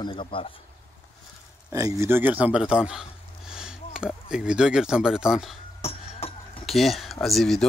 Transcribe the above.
دیگه برف. یک ویدیو گرفتم براتان، یک ویدیو گرفتم براتان که از این ویدیو.